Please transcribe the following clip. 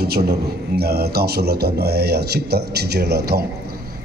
ཚུ་ལ་བསྐང་གསོ་ལ་ད་ནོ་ཡ་ཡ་ཅིག་ད་འཕྲིན་བཅོལ་ལ་ཐོང་།